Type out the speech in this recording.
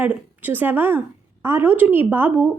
చూసావా, ఆ రోజు నీ బాబు.